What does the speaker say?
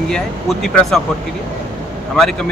गया है वो तिपरासा अकॉर्ड के लिए। हमारे।